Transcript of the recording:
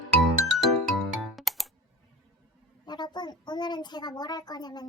여러분, 오늘은 제가 뭘 할 거냐면.